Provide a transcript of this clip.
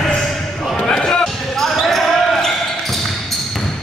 Back up.